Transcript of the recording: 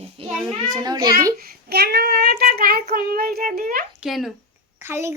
এই আমাদের বিছানাও রেডি। কেন বলতো গায়ে কম্বলটা দিলাম? কেন? খালি।